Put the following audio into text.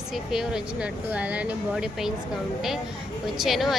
Fever వచ్చినట్టు అలానే body పెయిన్స్గా ఉంటే వచ్చాను.